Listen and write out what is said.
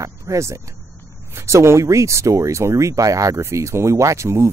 Present. So when we read stories, when we read biographies, when we watch movies,